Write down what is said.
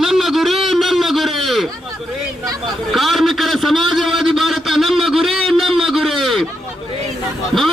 ನಮ್ಮ ಗುರಿ, ನಮ್ಮ ಗುರಿ. ಕಾರ್ಮಿಕರ ಸಮಾಜವಾದಿ ಭಾರತ ನಮ್ಮ ಗುರಿ, ನಮ್ಮ ಗುರಿ.